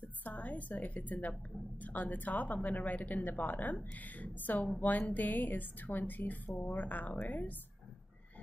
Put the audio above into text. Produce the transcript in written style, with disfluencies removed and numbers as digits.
Side. So if it's on the top, I'm going to write it in the bottom. So one day is 24 hours.